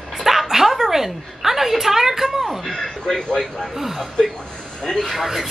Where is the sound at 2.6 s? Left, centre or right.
Centre.